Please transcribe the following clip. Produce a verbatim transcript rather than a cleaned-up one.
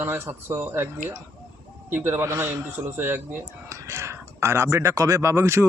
হয় সাতশো এক দিয়ে, টিউটার বাঁধানো হয় এমটি ষোলোশো এক দিয়ে। আর আপডেটটা কবে পাবো কিছু?